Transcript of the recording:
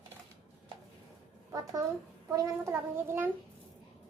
প্রথম পরিমাণ মতো লবণ দিয়ে দিলাম।